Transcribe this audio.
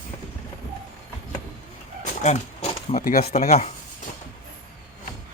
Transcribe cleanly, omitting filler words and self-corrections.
Yan, matigas talaga.